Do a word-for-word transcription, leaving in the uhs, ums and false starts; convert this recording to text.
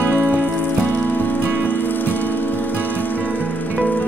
(no speech)